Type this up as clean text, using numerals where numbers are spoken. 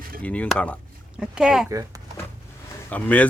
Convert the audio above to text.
ഇനിയും കാണാം. Okay. Okay. Amazing.